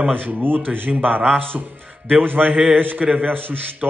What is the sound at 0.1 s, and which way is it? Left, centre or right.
A man's voice, right.